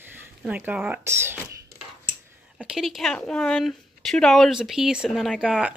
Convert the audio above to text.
And I got a kitty cat one, $2 a piece, and then I got